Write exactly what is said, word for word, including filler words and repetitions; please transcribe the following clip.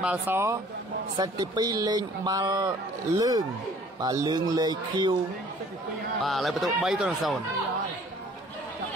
បាល់ស សេតទីពីរលេងបាល់លឿង បាទ លឿងលេខខៀវ បាទ ឥឡូវបន្ទុកបីទល់នឹងសូន្យ។